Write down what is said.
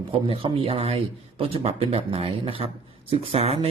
พรหมเนี่ยเขามีอะไรต้นฉบับเป็นแบบไหนนะครับ ศึกษาใน